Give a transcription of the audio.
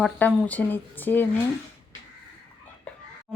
ঘরটা মুছে নিচ্ছি আমি।